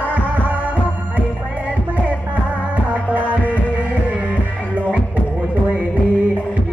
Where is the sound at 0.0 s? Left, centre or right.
Right.